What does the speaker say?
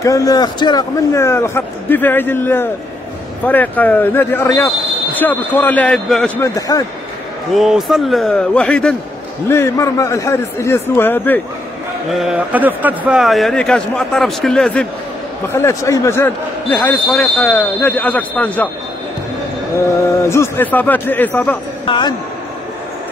كان اختراق من الخط الدفاعي ديال فريق نادي الرياض، مشى بالكرة اللاعب عثمان دحان ووصل وحيدا لمرمى الحارس الياس الوهابي. قذف قذفه يعني كانت مؤطره بشكل لازم، ما خلاتش اي مجال لحارس فريق نادي اجاكس طنجه. جوج الإصابات لاصابة عن.